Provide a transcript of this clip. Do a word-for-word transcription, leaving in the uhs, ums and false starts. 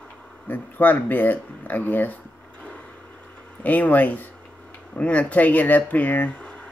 Quite a bit, I guess. Anyways, we're gonna take it up here.